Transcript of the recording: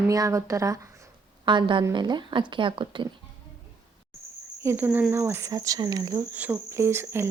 ಆಗೋ ಥರ ಅದಾದಮೇಲೆ ಅಕ್ಕಿ ಹಾಕೋತೀನಿ. ಇದು ನನ್ನ ಹೊಸ channel, so please.